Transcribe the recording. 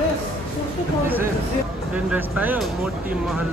Plain rice पायो, मोती महल।